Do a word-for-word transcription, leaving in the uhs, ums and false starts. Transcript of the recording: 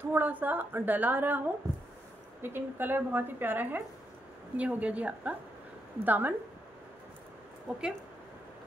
थोड़ा सा डला रहा हो, लेकिन कलर बहुत ही प्यारा है। ये हो गया जी आपका दामन। ओके।